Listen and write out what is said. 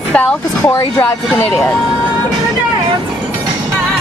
Fell because Corey drives like an idiot.